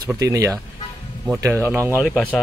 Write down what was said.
Seperti ini ya. Model nongol ini bahasa.